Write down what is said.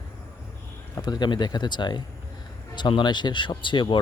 আপনাদেরকে আমি দেখাতে চাই চন্দনাইশের সবচেয়ে বড়।